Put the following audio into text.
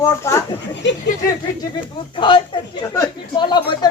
টিপি টিপি দুধ খায়, টিপি টিপি কলা মধ্যে।